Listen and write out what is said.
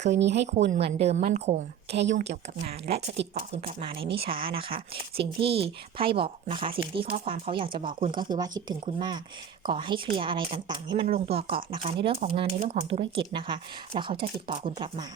เคยมีให้คุณเหมือนเดิมมั่นคง แค่ยุ่งเกี่ยวกับงาน และจะติดต่อคุณกลับมาในไม่ช้านะคะ สิ่งที่ไพ่บอกนะคะ สิ่งที่ข้อความเขาอยากจะบอกคุณก็คือว่าคิดถึงคุณมาก ขอให้เคลียร์อะไรต่างๆ ให้มันลงตัวก่อนนะคะ ในเรื่องของงานในเรื่องของธุรกิจนะคะ แล้วเขาจะติดต่อคุณกลับมา